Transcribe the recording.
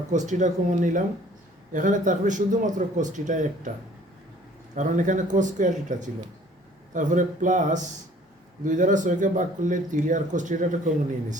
Cos theta common নিলাম, এখানে থাকবে শুধুমাত্র কোস থিটা একটা, কারণ এখানে cos square theta ছিল। তারপরে প্লাস 2 দ্বারা 6কে ভাগ করলে 3, আর কোস থিটাটা কমন নিয়ে নিচ্ছি।